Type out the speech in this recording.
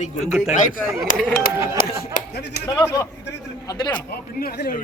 Good, thank you. അതിലാണ്.